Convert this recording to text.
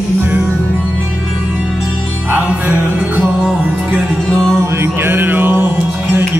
Out there in the cold, getting lonely, getting old. Can you